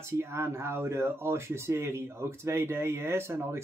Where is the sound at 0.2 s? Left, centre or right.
Right.